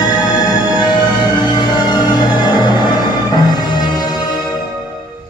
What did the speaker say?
(no speech)